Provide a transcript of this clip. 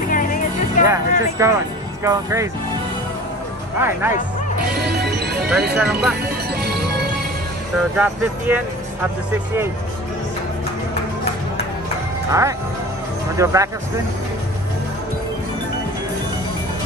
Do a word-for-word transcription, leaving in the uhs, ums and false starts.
Anything, it's just going Yeah, it's just going. It's going crazy. All right, nice. thirty-seven bucks. So drop fifty in, up to sixty-eight. All right, I'm gonna do a backup spin.